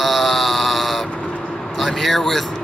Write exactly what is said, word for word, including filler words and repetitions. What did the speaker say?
Uh, I'm here with